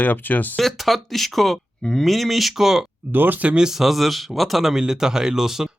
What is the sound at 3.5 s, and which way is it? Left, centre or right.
Speech, centre.